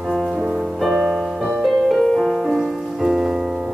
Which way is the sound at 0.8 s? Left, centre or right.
Centre.